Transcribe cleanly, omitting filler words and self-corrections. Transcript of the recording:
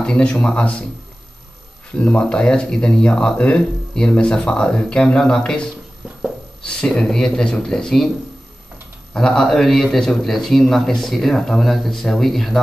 عطيناش هما AC في المعطيات. إذا هي AE هي المسافة AE كاملة ناقص CE هي 33 على AE هي 33 ناقص CE عطاونا تساوي.